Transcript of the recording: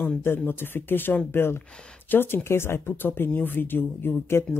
On the notification bell, just in case I put up a new video, you will get.